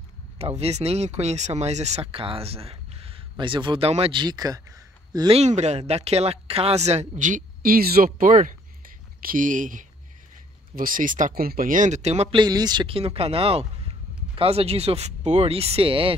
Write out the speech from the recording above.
Talvez nem reconheça mais essa casa, mas eu vou dar uma dica. Lembra daquela casa de isopor que você está acompanhando? Tem uma playlist aqui no canal, Casa de Isopor, ICE,